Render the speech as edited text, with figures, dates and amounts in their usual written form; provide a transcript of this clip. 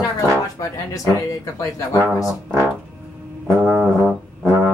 Not really much, but I'm just gonna complete that one quest.